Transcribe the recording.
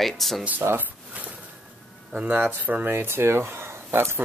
Lights and stuff. And that's for me too. That's for